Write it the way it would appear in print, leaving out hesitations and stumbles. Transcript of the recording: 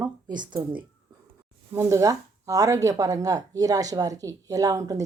ఇస్తుంది. ముందుగా ఆరోగ్యపరంగా ఈ రాశి వారికి ఎలా ఉంటుంది?